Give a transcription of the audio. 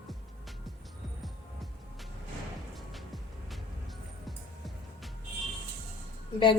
Bag.